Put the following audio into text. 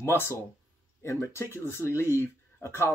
Muscle and meticulously leave a